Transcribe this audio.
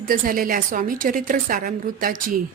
झालेल्या स्वामी चरित्र सारामृताची.